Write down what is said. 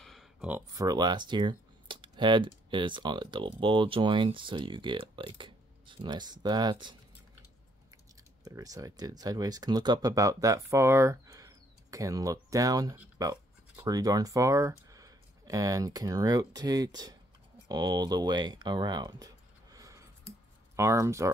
Well, for last year. Head is on a double ball joint, so you get like some nice of that. There is how I did it sideways. Can look up about that far. Can look down about pretty darn far. And can rotate all the way around. Arms are